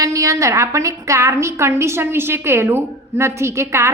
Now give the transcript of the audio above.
ની અંદર આપણને કારની કન્ડિશન વિશે કહેલું નથી કે કાર.